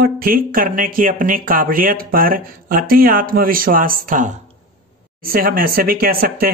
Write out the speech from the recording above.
ठीक करने की अपनी काबिलियत पर अति आत्मविश्वास था। इसे हम ऐसे भी कह सकते।